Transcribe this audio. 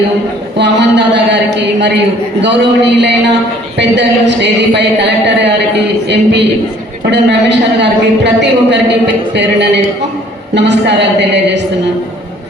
వామన్ దాదా గారికి మరియు గౌరవనీయులైన పెద్దలు స్టేజీపై కలెక్టర్ గారికి, ఎంపీ ఉడెం రమేష్ గారికి, ప్రతి ఒక్కరికి పేరున నేను నమస్కారాలు తెలియజేస్తున్నాను.